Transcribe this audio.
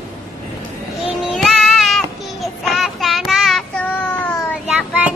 Inilah kisah Sang Rasul yang.